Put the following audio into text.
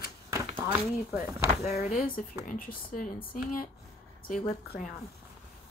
on me, but there it is if you're interested in seeing it. It's a lip crayon.